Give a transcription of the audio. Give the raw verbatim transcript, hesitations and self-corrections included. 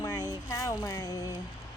ใหม่ข้าวใหม่